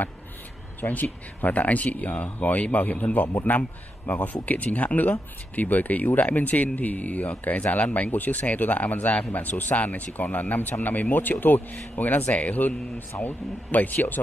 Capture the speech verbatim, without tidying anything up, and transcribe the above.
Cho anh chị và tặng anh chị uh, gói bảo hiểm thân vỏ một năm và gói phụ kiện chính hãng nữa. Thì với cái ưu đãi bên trên thì uh, cái giá lăn bánh của chiếc xe Toyota Avanza phiên bản số sàn này chỉ còn là năm trăm năm mươi mốt triệu thôi, có nghĩa là rẻ hơn sáu bảy triệu so.